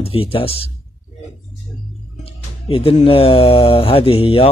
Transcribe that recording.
Vitesse. إذن هذه هي.